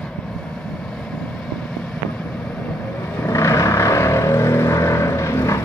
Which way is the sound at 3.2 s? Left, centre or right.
Left.